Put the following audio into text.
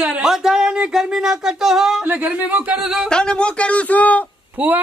વધારાની ગરમી ના કરતો હો. એટલે ગરમી હું કરું છું? તને હું કરું છું? ફુવા.